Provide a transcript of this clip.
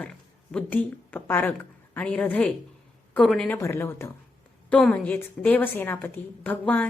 बुद्धी पारग आणि हृदय करुणेने भरलं होतं. तो म्हणजेच देवसेनापती भगवान.